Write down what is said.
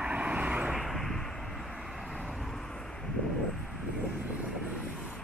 (no speech)